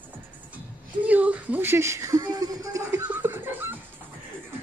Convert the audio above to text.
Jo, můžeš.